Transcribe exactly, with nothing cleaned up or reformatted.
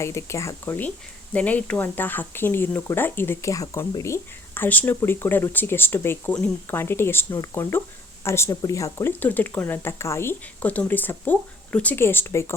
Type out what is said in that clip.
ಇದಕ್ಕೆ ಹಾಕ್ಕೊಳ್ಳಿ. ನೆನೆ ಇಟ್ಟಿರುವಂಥ ಅಕ್ಕಿ ನೀರನ್ನು ಕೂಡ ಇದಕ್ಕೆ ಹಾಕ್ಕೊಂಡ್ಬಿಡಿ. ಅರಿಶಿನ ಪುಡಿ ಕೂಡ ರುಚಿಗೆ ಎಷ್ಟು ಬೇಕು, ನಿಮ್ಮ ಕ್ವಾಂಟಿಟಿಗೆ ಎಷ್ಟು ನೋಡಿಕೊಂಡು ಅರಿಶಿನ ಪುಡಿ ಹಾಕ್ಕೊಳ್ಳಿ. ತುರಿದಿಟ್ಕೊಂಡಂಥ ಕಾಯಿ, ಕೊತ್ತಂಬರಿ ಸೊಪ್ಪು ರುಚಿಗೆ ಎಷ್ಟು ಬೇಕು.